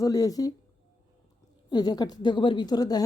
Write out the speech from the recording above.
চলে এসেছি। এই যে দেখো ভিতরে দেখেন।